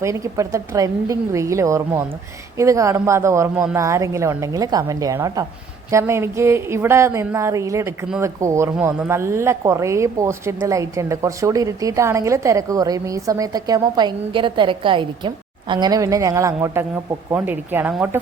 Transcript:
അപ്പോൾ എനിക്കിപ്പോഴത്തെ trending reel ഓർമ്മ വന്നു. ഇത് കാണുമ്പോൾ അത് ഓർമ്മ വന്ന് ആരെങ്കിലും ഉണ്ടെങ്കിൽ കമൻറ്റ് ചെയ്യണം കേട്ടോ. കാരണം എനിക്ക് ഇവിടെ നിന്ന് ആ റീൽ എടുക്കുന്നതൊക്കെ ഓർമ്മ വന്നു. നല്ല കുറേ പോസ്റ്റിന്റെ ലൈറ്റ് ഉണ്ട്. കുറച്ചുകൂടി ഇരുട്ടിയിട്ടാണെങ്കിൽ തിരക്ക് കുറയും. ഈ സമയത്തൊക്കെ ആകുമ്പോൾ ഭയങ്കര തിരക്കായിരിക്കും. അങ്ങനെ പിന്നെ ഞങ്ങൾ അങ്ങോട്ടങ്ങ് പൊയ്ക്കൊണ്ടിരിക്കുകയാണ്. അങ്ങോട്ട്.